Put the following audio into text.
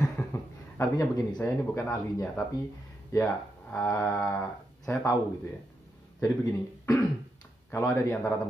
Artinya begini, saya ini bukan ahlinya, tapi ya saya tahu gitu ya. Jadi begini, kalau ada di antara